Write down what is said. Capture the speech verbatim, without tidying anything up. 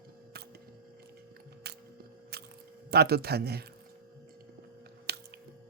따뜻하네.